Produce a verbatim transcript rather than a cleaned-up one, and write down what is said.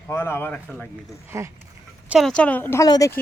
ফল আবার একটা লাগিয়ে দেবো। হ্যাঁ, চলো চলো, ঢালো দেখি।